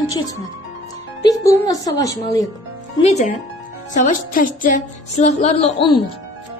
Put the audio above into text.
Keçmədi. Biz bununla savaşmalıyıq. Necə? Savaş təkcə silahlarla olmur.